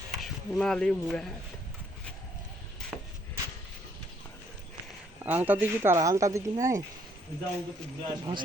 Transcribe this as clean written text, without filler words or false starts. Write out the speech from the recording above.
সোনালি মুরাদ। আলতা দিঘি তো আর আলতা দিঘি নাই।